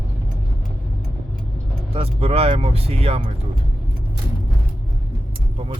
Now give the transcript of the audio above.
Та збираємо всі ями тут. По